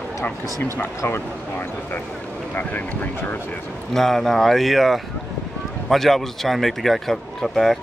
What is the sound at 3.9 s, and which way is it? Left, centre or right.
Speech, centre.